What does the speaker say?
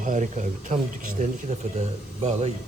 Harika abi. Tam dikişlerini iki defa da bağla.